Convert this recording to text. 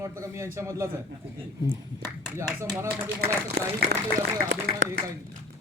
वाटतं का मी यांच्यामधलाच आहे. म्हणजे असं मनामध्ये मला असं काही कोणतंही असं अभिमान हे काही नाही.